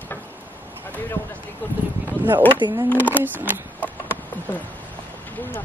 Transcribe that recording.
Lao, tingnan niyo guys. Oh.